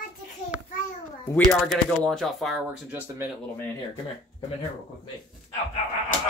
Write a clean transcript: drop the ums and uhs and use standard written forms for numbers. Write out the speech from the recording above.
We are going to go launch off fireworks in just a minute, little man. Here, come here. Come in here real quick, mate. Ow, ow, ow, ow.